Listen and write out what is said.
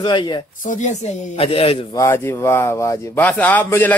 आई है? सऊदीया से आई है ये। अच्छा, वाह जी वाह, वाह जी। बस आप मुझे।